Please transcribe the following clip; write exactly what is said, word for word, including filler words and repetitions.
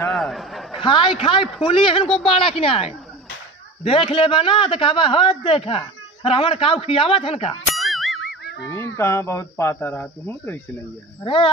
खाई खाई फूली हन को बाड़ा कि नहीं देख ले बना तो कहबा हद देखा रावण काऊ खियावत हन का। नींद कहाँ बहुत पाता रहा तू तो ऐसे नहीं है। अरे।